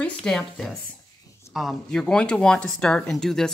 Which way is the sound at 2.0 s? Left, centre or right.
Centre.